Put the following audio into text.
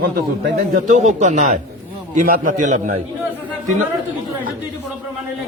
এখন তো চুর, তাই যত হোক নাই, ই মাত মাতিয়া লাভ নাই।